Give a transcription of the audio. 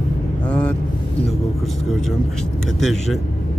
Nûgo Kırskocum Keteje.